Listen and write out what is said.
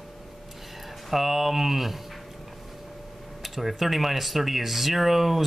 So we have 30 minus 30 is 0,